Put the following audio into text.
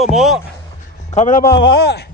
日もカメラマンは。